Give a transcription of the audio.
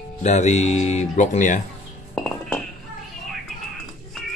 Dari blok ini ya.